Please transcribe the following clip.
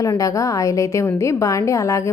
ఉండగా ఆయిల్ అయితే ఉంది. బాండి అలాగే.